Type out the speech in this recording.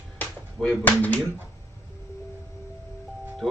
Бо якби не він, то